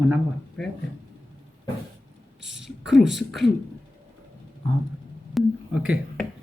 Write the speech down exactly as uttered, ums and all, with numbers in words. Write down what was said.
Nang wa pe skru skru. Okay.